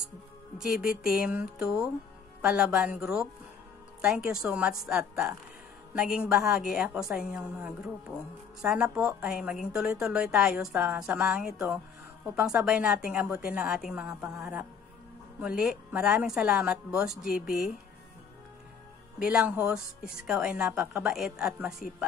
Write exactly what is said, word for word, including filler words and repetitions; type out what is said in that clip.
G B Team two Palaban Group. Thank you so much at uh, naging bahagi ako sa inyong mga grupo. Sana po ay maging tuloy-tuloy tayo sa samahang ito upang sabay nating abutin ang ating mga pangarap. Muli, maraming salamat, Boss G B. Bilang host, ikaw ay napakabait at masipag.